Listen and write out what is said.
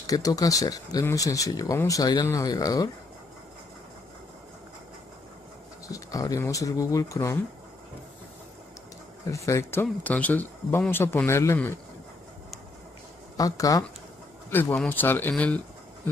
¿Qué toca hacer? Es muy sencillo. Vamos a ir al navegador. Entonces, abrimos el Google Chrome. Perfecto. Entonces vamos a ponerle acá. Les voy a mostrar en la